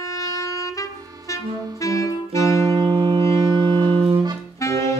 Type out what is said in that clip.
(no speech)